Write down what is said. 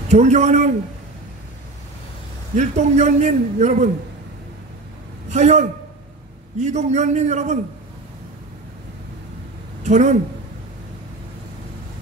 존경하는 일동면민 여러분, 화현 이동면민 여러분, 저는